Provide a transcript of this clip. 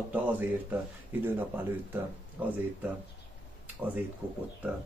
Azért időnap előtt azért kopott.